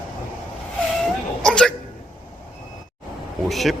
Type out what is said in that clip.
엄지! 50.